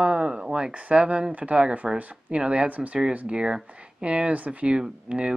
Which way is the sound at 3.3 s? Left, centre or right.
Right.